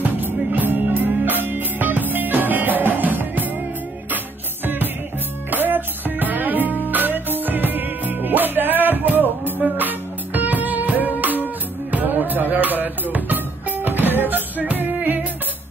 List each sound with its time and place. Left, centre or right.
0.0 s music: right
5.5 s music: right